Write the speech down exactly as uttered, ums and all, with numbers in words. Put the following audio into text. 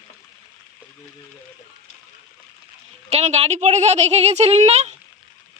কেন গাড়ি পড়ে যাওয়া দেখে গেছিলেন না?